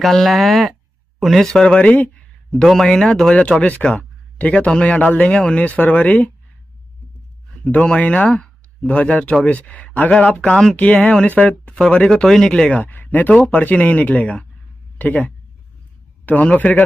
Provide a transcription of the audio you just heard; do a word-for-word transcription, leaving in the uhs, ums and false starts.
निकालना है उन्नीस फरवरी दो महीना दो हज़ार चौबीस का, ठीक है। तो हम लोग यहाँ डाल देंगे उन्नीस फरवरी दो महीना दो हज़ार चौबीस। अगर आप काम किए हैं उन्नीस फरवरी को तो ही निकलेगा, नहीं तो पर्ची नहीं निकलेगा, ठीक है। तो हम लोग फिर कर।